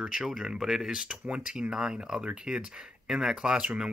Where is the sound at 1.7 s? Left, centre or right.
Right.